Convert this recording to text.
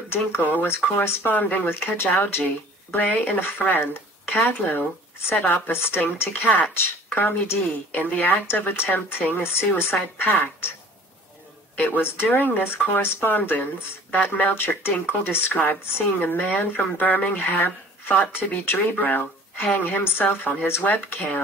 Dinkle was corresponding with Kajouji, Blay and a friend, Catlow, set up a sting to catch Carmody in the act of attempting a suicide pact. It was during this correspondence that Melchert Dinkle described seeing a man from Birmingham, thought to be Drebril, hang himself on his webcam.